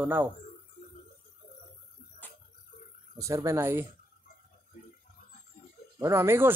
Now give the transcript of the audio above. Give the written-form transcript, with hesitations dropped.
Abandonado. Observen ahí. Bueno, amigos.